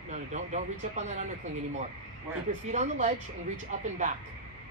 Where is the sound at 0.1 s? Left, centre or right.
Centre.